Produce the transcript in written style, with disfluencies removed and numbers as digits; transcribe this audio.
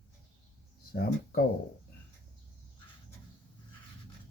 39